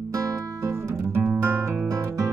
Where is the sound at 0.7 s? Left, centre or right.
Right.